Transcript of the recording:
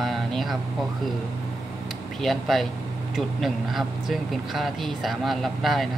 นี้ครับก็คือ เพี้ยนไปจุดหนึ่งนะครับ ซึ่งเป็นค่าที่สามารถรับได้นะ